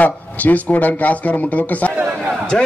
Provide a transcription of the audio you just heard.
చేసుకోవడానికి ఆస్కారం ఉంటుంది. ఒకసారి.